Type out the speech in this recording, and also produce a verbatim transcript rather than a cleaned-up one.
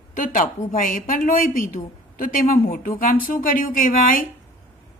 તો ટપુભાઈએ પણ લોહી પીધું, તો તેમાં મોટું કામ શું કર્યું કહેવાય?